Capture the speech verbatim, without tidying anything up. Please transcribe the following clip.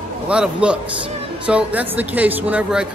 A lot of looks. So that's the case whenever I